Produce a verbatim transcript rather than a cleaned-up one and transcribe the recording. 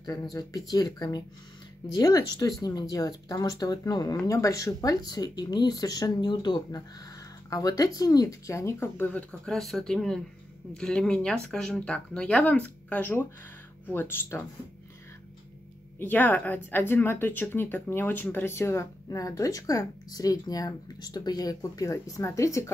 Это назвать, петельками делать, что с ними делать, потому что вот, ну, у меня большие пальцы, и мне совершенно неудобно. А вот эти нитки, они как бы вот как раз вот именно для меня, скажем так. Но я вам скажу вот что. Я один моточек ниток меня очень просила дочка средняя, чтобы я ей купила. И смотрите,